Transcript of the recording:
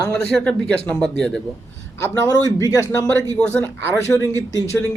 বাংলাদেশের একটা বিকাশ নাম্বার দিয়ে দেবো। আপনি আমার ওই বিকাশ নাম্বারে কি করছেন, 250 রিঙ্গিত 300 রিঙ্গিত।